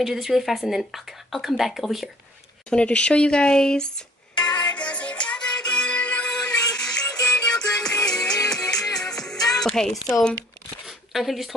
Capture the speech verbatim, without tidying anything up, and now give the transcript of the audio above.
Do this really fast and then I'll, I'll come back over here. Just wanted to show you guys. Okay, so Uncle just told